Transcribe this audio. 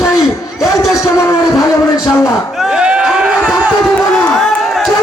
এই দেশটা মারামারি ভালো হবে ইনশাল্লাহ। আমরা থাকতে দিব না।